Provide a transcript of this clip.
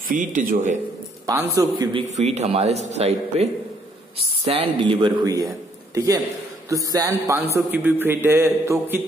Feet जो है, 500 cubic feet हमारे साइट पे सैंड डिलीवर हुई है, ठीक है। तो sand 500 cubic feet है, तो